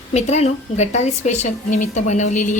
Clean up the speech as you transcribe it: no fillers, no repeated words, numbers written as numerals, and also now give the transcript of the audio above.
मित्रांनो, गटारी स्पेशल निमित्त बनवलेली.